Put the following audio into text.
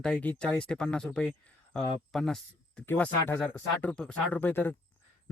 की 40 ते 50 रुपये, 50 किंवा 60,000, 60 रुपये, 60 रुपये तर.